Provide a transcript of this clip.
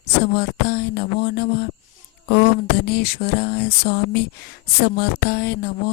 समर्थाय नमो नमः. ओम धनेश्वराय स्वामी समर्थाय नमो.